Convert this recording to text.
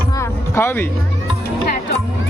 খাওয়াবি? হ্যাঁ।